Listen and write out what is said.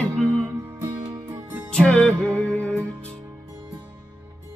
In the church.